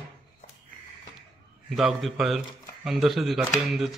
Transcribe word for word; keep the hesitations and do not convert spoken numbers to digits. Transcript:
दाग दी फायर। अंदर से दिखाते हैं, अंदर।